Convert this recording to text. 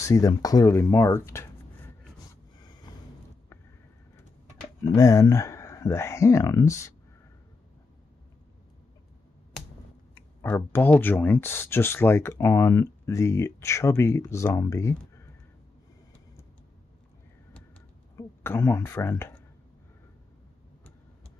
See them clearly marked. And then the hands are ball joints, just like on the chubby zombie. Come on, friend.